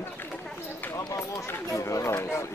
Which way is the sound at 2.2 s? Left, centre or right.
Left.